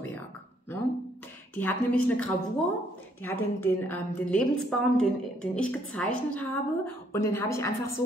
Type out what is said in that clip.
Werk. Ne? Die hat nämlich eine Gravur, die hat den Lebensbaum, den ich gezeichnet habe, und den habe ich einfach so